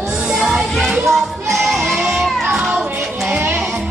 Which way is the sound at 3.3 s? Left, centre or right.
Right.